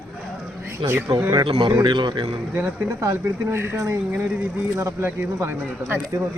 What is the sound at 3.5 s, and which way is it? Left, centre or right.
Speech, right.